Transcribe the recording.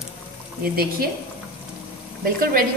ये देखिए बिल्कुल रेडी।